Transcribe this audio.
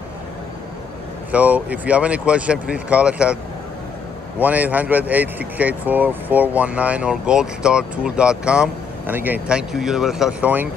So if you have any question, please call us at 1-800-868-4419 or goldstartool.com. And again, thank you, Universal Sewing.